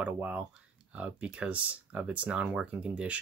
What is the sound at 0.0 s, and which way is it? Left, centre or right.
Speech, right.